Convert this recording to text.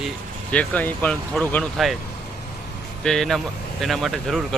જે કંઈ પણ થોડું ઘણું થાય તે તેના માટે જરૂર.